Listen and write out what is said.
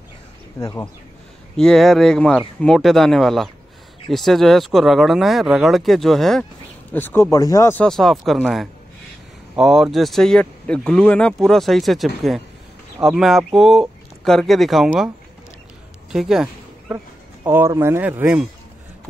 देखो ये है रेगमार मोटे दाने वाला, इससे जो है इसको रगड़ना है, रगड़ के जो है इसको बढ़िया सा साफ़ करना है और जिससे ये ग्लू है ना पूरा सही से चिपके। अब मैं आपको करके दिखाऊंगा, ठीक है। और मैंने रिम।